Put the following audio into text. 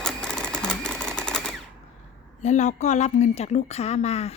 ค่ะ แล้วเราก็รับเงินจากลูกค้ามา